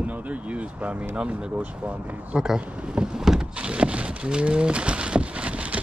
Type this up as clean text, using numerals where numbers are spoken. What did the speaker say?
No, they're used, but I mean, I'm negotiable on these. Okay. Yeah.